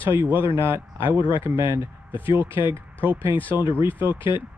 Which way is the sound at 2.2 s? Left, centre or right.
Right.